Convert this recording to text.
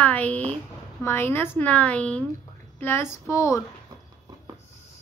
5 minus 9 plus 4.